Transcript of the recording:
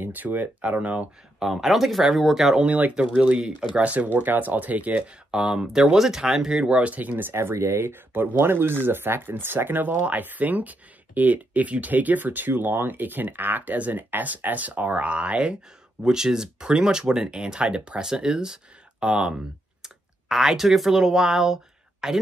Into it. I don't know. I don't take it for every workout, only like the really aggressive workouts I'll take it. There was a time period where I was taking this every day, but one, it loses effect. And second of all, I think if you take it for too long, it can act as an SSRI, which is pretty much what an antidepressant is. I took it for a little while.